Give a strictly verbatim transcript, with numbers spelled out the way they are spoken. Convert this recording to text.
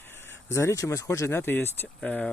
Взагалі чимось схоже, знаєте, є.